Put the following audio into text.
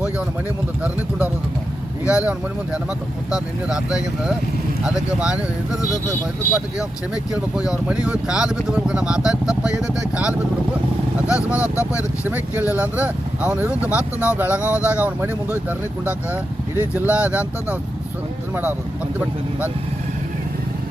ಹೋಗಿ ಅವನ ಮನೆ ಮುಂದೆ ಧರಣಿ ಕುಂಡಾರೋದು ನಾವು. ಈಗಾಗಲೇ ಅವನ ಮನೆ ಮುಂದೆ ಹೆಣ್ಮಕ್ಳು ಕೂತಾರ ನಿನ್ನೆ ರಾತ್ರಿಯಾಗಿಂದ. ಅದಕ್ಕೆ ಮಾನ್ಯ ಇದ್ರ ಕೊಟ್ಟಿಗೆ ಅವ್ನು ಕ್ಷಮೆ ಕೇಳ್ಬೇಕು. ಹೋಗಿ ಅವ್ರ ಮನೆಗೆ ಹೋಗಿ ಕಾಲು ಬಿದ್ದು ಬರ್ಬೇಕು. ನಮ್ಮ ಮಾತಾಡಿ ತಪ್ಪಾಗಿದೆ ಅಂತ ಕಾಲು ಬಿದ್ದು ಬರ್ಬೇಕು. ಅಕಸ್ಮಾತ್ ತಪ್ಪಾಗಿದೆ ಕ್ಷಮೆ ಕೇಳಲಿಲ್ಲ ಅಂದ್ರೆ ಅವನ ವಿರುದ್ಧ ಮತ್ತೆ ನಾವು ಬೆಳಗಾವದಾಗ ಅವ್ನ ಮನೆ ಮುಂದೆ ಹೋಗಿ ಧರಣಿ ಕುಂಡಾಕ ಇಡೀ ಜಿಲ್ಲಾ ಅದೇ ಅಂತ ನಾವು ಇದು ಮಾಡೋರು. ಮತ್ತೆ.